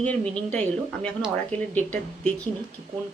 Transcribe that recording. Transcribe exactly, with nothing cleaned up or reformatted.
এর মিনিংটা এলো। আমি এখনও অরাকেলের ডেকটা দেখিনি কি কোন।